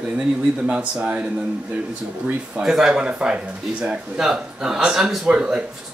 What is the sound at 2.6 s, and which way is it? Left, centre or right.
Speech, centre.